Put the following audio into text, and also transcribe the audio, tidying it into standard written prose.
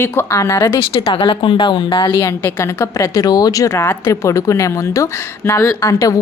మీకు ఆ నరదిష్టి తగలకుండా ఉండాలి అంటే కనుక ప్రతిరోజు రాత్రి పడుకునే ముందు అంటే.